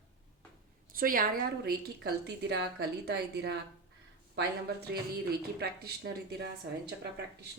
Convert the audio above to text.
So ಯಾರ್ಯಾರು reiki ಕಲ್ತಿದ್ದೀರಾ, ಕಲಿತಾ ಇದ್ದೀರಾ, ಪೈಲ್ ನಂಬರ್ 3ಯಲ್ಲಿ ರೇಖಿ ಪ್ರಾಕ್ಟಿಷನರ್ ಇದ್ದೀರಾ, ಸೆವೆನ್ ಚಕ್ರ ಪ್ರಾಕ್ಟಿಷನರ್.